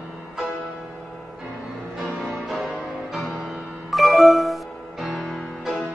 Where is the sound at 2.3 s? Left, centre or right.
Centre.